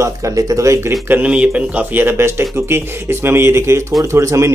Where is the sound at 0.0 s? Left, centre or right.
Right.